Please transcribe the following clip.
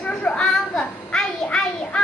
叔叔 uncle，阿姨阿姨。